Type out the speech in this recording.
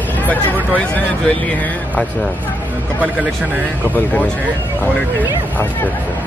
बच्चों के टॉयज हैं, ज्वेलरी हैं। अच्छा। कपल कलेक्शन है, कपल वॉच है, वॉलेट है। अच्छा।